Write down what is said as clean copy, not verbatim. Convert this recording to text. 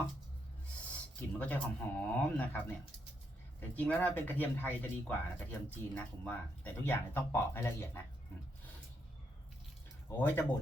กลิ่นมันก็จะหอมๆนะครับเนี่ย แต่จริงแล้วถ้าเป็นกระเทียมไทยจะดีกว่านะกระเทียมจีนนะผมว่า แต่ทุกอย่างต้องปอกให้ละเอียดนะ โอ้ยจะบ่น